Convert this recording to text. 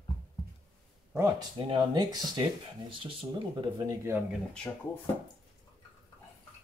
Right, then our next step, and there's just a little bit of vinegar I'm going to chuck off.